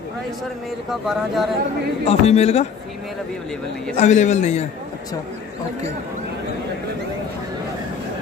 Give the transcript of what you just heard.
Price sir mail का 12,000 है। और फीमेल का? फीमेल अभी अवेलेबल नहीं है। अवेलेबल नहीं है। अच्छा, ओके।